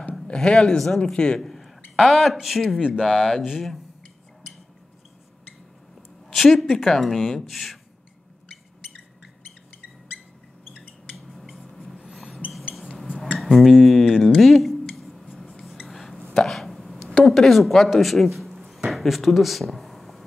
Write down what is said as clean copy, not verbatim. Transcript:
Realizando o quê? Atividade tipicamente militar. Então, 3 ou 4 eu estudo assim.